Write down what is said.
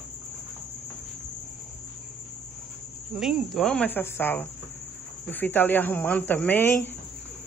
Lindo, amo essa sala. Meu filho tá ali arrumando também.